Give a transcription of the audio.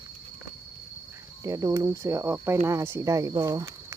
เดี๋ยวดูลุงเสือออกไปนาสิได้บ่